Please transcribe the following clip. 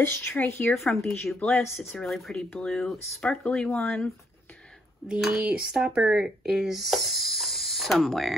This tray here from Bijou Bliss, it's a really pretty blue sparkly one. The stopper is somewhere.